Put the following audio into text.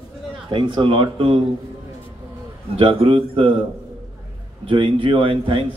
Thanks a lot to Jagrut, जो NGO, and thanks.